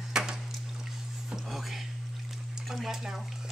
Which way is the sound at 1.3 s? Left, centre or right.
Centre.